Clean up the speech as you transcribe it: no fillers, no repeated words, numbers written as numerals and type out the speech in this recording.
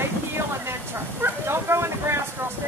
Heel and then turn. Don't go in the grass, girl. Stay.